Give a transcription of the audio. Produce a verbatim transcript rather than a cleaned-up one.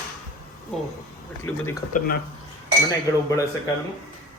ઓહો, એટલી બધી ખતરનાક, મને ગળું બળે છે કાલનું.